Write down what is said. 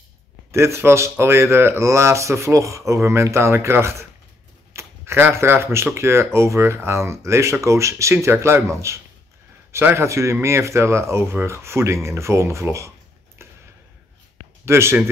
Dit was alweer de laatste vlog over mentale kracht. Graag draag ik mijn stokje over aan leefstijlcoach Cynthia Kluijtmans. Zij gaat jullie meer vertellen over voeding in de volgende vlog. Dus Cynthia.